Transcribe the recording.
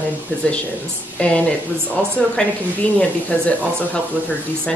Positions. And it was also kind of convenient because it also helped with her descent.